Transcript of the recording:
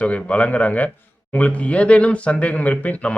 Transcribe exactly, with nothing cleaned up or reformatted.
தொகை வழங்குறாங்க. உங்களுக்கு ஏதேனும் சந்தேகம் இருப்பின் நம்ம.